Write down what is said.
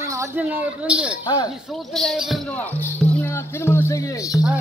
அர்ஜுனாக பிறந்து நீ சூத்திரியாக பிறந்து வா, உன்னை நான் திருமணம் செய்கிறேன்.